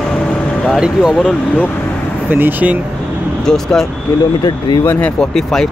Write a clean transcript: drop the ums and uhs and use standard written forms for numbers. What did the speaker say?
गाड़ी की overall look, finishing, जो उसका किलोमीटर ड्रीवन है 45।